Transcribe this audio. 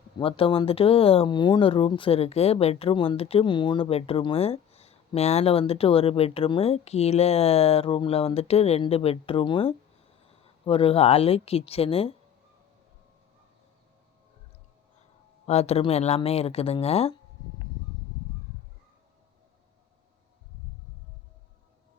மொத்தம் வந்துட்டு 3 ரூம்ஸ் இருக்குது. பெட்ரூம் வந்துட்டு 3 பெட்ரூமு. மேலே வந்துட்டு ஒரு பெட்ரூமு, கீழே ரூமில் வந்துட்டு 2 பெட்ரூமு, ஒரு hall, kitchen, bathroom எல்லாமே இருக்குதுங்க.